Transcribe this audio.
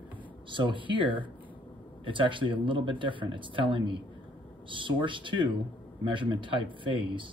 So here, it's actually a little bit different. It's telling me source 2, measurement type phase.